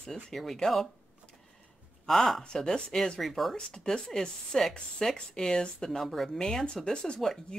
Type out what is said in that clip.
Here we go. So this is reversed. This is 6. 6 is the number of man. So this is what you